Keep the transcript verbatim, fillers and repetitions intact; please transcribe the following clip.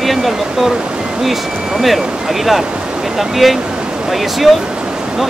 Al doctor Luis Romero Aguilar, que también falleció, ¿no?